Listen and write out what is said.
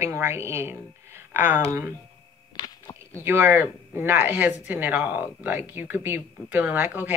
Right in. You're not hesitant at all. Like, you could be feeling like, okay,